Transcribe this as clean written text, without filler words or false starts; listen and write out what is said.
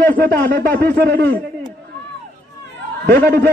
एक बार फिर से रेडिंग।